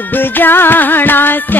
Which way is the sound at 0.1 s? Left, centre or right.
Left.